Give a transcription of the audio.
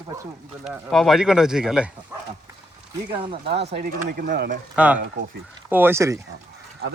പശു ഇതെല്ലാം. ആ വഴി കൊണ്ട് വെച്ചേക്കാം അല്ലേ? ഈ കാണുന്ന ആ സൈഡിൽ കൂടെ നിൽക്കുന്നതാണ് കോഫി. ഓ, അത് ശരി.